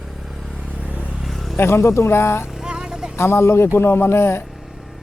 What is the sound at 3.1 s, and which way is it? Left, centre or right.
Speech, left.